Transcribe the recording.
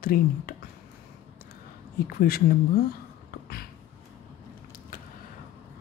3 Newton. Equation number 2.